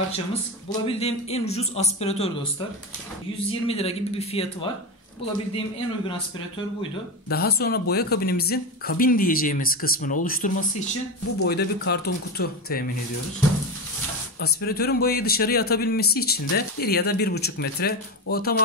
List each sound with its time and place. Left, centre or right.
0.3 s speech: centre
3.6 s speech: centre
7.2 s speech: left
14.4 s speech: left